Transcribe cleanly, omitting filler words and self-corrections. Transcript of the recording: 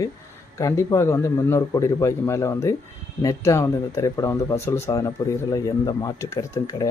கண்டிப்பாக வந்து 300 கோடி ரூபாய்க்கு மேலே வந்து நெட்டாக வந்து இந்த திரைப்படம் வந்து வசூல் சாதனை புரியுறதுல எந்த மாற்று கருத்தும் கிடையாது.